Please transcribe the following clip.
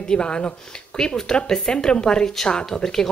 Divano. Qui purtroppo è sempre un po' arricciato perché